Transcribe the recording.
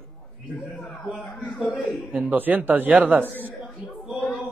En 200 yardas.